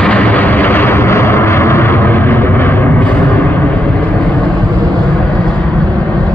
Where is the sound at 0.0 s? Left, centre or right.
Left.